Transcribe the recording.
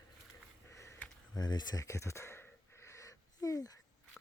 Дивіться, яке тут.